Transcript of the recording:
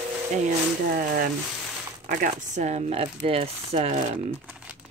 And I got some of this.